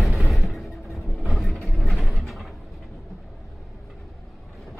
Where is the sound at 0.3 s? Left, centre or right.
Centre.